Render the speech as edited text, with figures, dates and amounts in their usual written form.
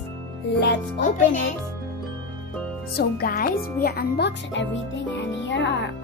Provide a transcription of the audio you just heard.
Let's open it. So guys, we unboxed everything and here are